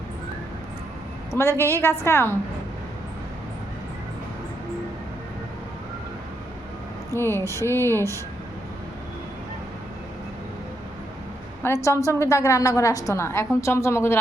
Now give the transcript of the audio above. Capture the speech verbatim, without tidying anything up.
তোমাদেরকে এই কাজ কাম। ইস ইস, মানে চমচম কিন্তু আগে রান্নাঘরে আসতো না, এখন চমচম কিন্তু।